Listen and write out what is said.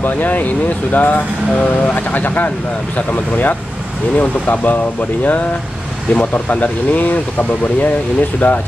Kabelnya ini sudah acak-acakan. Nah, bisa teman-teman lihat, ini untuk kabel bodinya di motor Thunder ini, untuk kabel bodinya ini sudah.